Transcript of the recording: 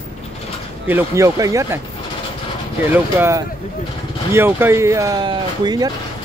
Kỷ lục nhiều cây nhất này. Kỷ lục nhiều cây quý nhất.